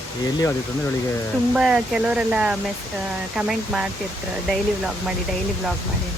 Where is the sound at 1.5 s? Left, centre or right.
Centre.